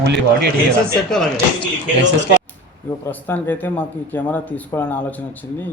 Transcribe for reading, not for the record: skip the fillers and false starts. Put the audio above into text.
Only కాబట్టి 80 set అలాగే. ఇక ప్రస్తుతానికైతే మాకు ఈ కెమెరా తీసుకోవాలని ఆలోచన వచ్చింది.